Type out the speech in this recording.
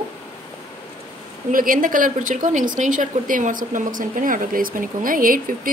உங்களுக்கு எந்த கலர் பிடிச்சிருக்கோ நீங்கள் ஸ்க்ரீன்ஷாட் கொடுத்து என் வாட்ஸ்அப் நம்பருக்கு சென்ட் பண்ணி ஆர்டர் ப்ளேஸ் பண்ணிக்கோங்க. 850.